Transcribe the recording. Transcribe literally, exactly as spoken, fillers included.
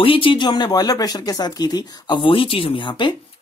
वही चीज जो हमने बॉयलर प्रेशर के साथ की थी, अब वही चीज हम यहाँ पे।